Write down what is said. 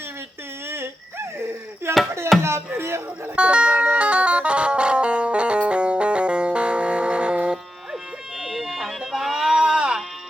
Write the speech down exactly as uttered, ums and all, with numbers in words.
விட்டு எப்படி ஐயா பெரிய உங்களுக்கு ஆண்டவா.